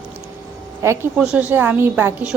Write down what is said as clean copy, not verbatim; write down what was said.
একই প্রসেসে আমি বাকি।